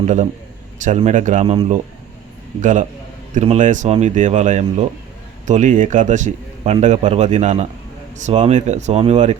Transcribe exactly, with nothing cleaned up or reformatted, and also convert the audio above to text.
మండలం చల్మెడ గ్రామంలో గల తిరుమలయ స్వామి దేవాలయంలో తొలి ఏకాదశి పండగ పర్వదినాన స్వామి స్వామివారి.